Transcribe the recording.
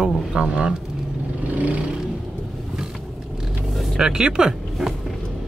Calma. É aqui, pô?